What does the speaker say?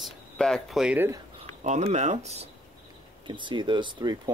Backplated on the mounts. You can see those 3